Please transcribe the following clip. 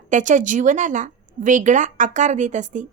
त्याच्या जीवनाला वेगळा आकार देत असते.